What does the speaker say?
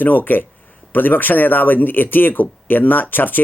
ഒക്കെ പ്രതിപക്ഷ നേതാവ് എത്തിയേക്കും എന്ന ചർച്ച.